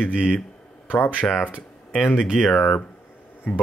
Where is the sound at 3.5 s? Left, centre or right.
Centre.